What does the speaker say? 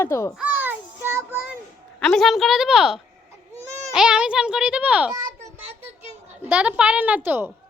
তো আমি স্নান করে দেবো? এই আমি স্নান করিয়ে দেবো? দাদা পারে না তো।